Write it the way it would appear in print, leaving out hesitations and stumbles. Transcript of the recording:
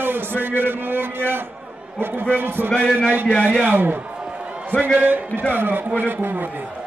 Swengere Muwomya okuva e Busoga, yena aidye ali awo. Swengere, bita wano bakubone kubone.